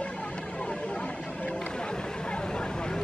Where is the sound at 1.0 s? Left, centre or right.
Left.